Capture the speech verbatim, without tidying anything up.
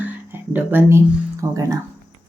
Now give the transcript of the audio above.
And ಬನ್ನಿ ಹೋಗೋಣ.